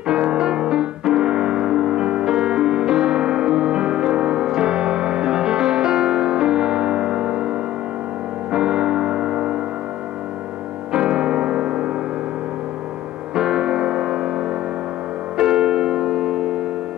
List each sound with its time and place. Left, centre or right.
0.1 s music: centre
8.5 s music: centre
10.9 s music: centre
13.3 s music: centre
15.3 s music: centre